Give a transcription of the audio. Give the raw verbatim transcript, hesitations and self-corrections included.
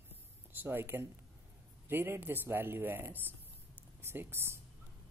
So I can rewrite this value as six.